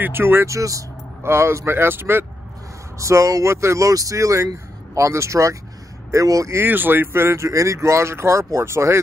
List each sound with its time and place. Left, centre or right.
0.0 s speech: right
0.6 s speech: right
1.2 s speech: right
3.0 s speech: right
6.6 s speech: right